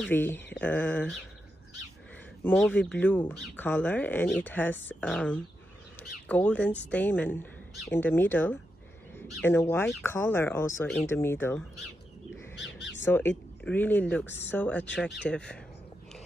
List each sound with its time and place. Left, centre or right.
0.0 s speech: centre
2.4 s speech: centre
12.5 s crow: left
13.0 s speech: centre
14.2 s speech: left
14.5 s speech: centre